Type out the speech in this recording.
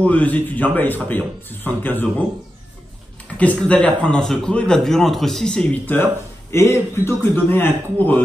Étudiants, il sera payant, c'est 75 €. Qu'est-ce que vous allez apprendre dans ce cours? Il va durer entre 6 et 8 heures. Et plutôt que de donner un cours